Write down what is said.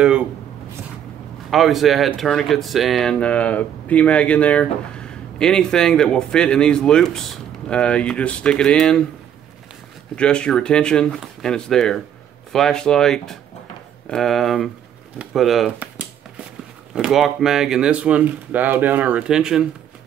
So obviously I had tourniquets and PMag in there. Anything that will fit in these loops, you just stick it in, adjust your retention, and it's there. Flashlight, put a Glock mag in this one, dial down our retention.